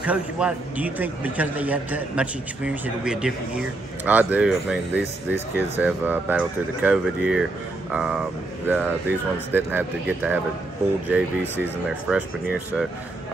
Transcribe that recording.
Coach, what do you think, because they have that much experience, it'll be a different year? I do. I mean, these kids have battled through the COVID year. These ones didn't have to get to have a full JV season their freshman year, so.